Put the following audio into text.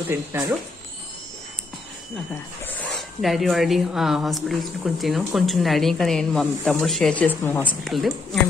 తింటున్నారు. Daddy already hospital కొంచెం తిను, కొంచెం డాడీ ఇంకా నేను మా తమ్ముడు షేర్ చేసుకున్నాం హాస్పిటల్ది.